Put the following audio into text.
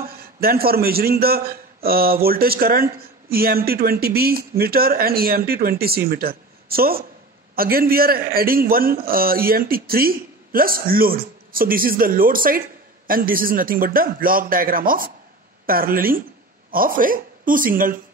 Then for measuring the voltage current, EMT20B meter and EMT20C meter. So again we are adding one EMT3 plus load. So this is the load side and this is nothing but the block diagram of paralleling of a two single.